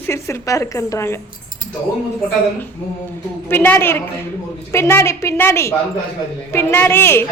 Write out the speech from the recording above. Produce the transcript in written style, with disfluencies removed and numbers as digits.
சிரிப்பாக இருக்குன்றாங்க. பின்னாடி இருக்கு, பின்னாடி பின்னாடி பின்னாடி.